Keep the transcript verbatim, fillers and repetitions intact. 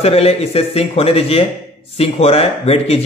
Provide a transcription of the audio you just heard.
सबसे पहले इसे सिंक होने दीजिए। सिंक हो रहा है, वेट कीजिए।